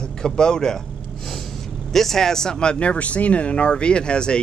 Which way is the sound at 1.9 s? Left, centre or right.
Centre.